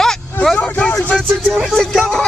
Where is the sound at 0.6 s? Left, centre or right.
Left.